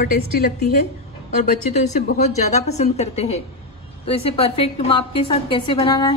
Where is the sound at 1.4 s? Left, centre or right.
Centre.